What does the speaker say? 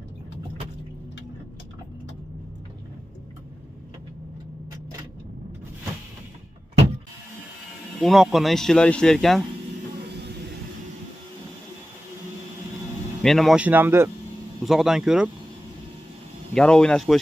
Quvnoqqina ishchilar ishlar ekan. Meni mashinamni uzoqdan ko'rib garov o'ynashib qo'yish.